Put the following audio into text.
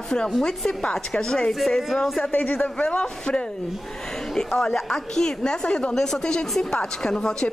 Fran, muito simpática, gente. Vocês vão ser atendidas pela Fran. E, olha, aqui nessa redondeza só tem gente simpática no Vautier.